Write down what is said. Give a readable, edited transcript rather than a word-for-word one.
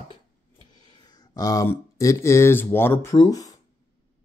It is waterproof.